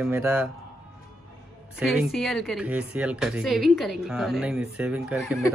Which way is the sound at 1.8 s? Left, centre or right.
Centre.